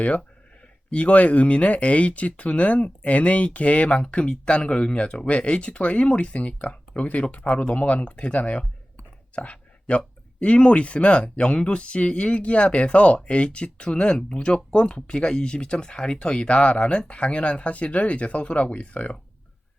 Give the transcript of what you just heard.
이거의 의미는 H2는 Na 개만큼 있다는 걸 의미하죠. 왜? H2가 1몰 있으니까. 여기서 이렇게 바로 넘어가는 거 되잖아요. 자, 1몰 있으면 0도씨 1기압에서 H2는 무조건 부피가 22.4리터이다 라는 당연한 사실을 이제 서술하고 있어요.